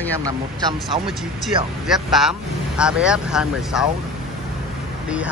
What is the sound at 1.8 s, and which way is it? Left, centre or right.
Speech, centre.